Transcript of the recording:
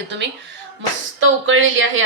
तुम्ही मस्त उकळलेली आहे.